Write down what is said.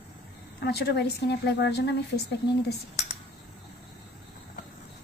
আমার ছোটো ভাইয়ের স্কিনে অ্যাপ্লাই করার জন্য আমি ফেস প্যাক নিয়ে নিতেছি।